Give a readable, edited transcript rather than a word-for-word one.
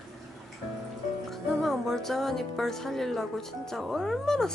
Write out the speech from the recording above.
그나마 멀쩡한 이빨 살리려고 진짜 얼마나.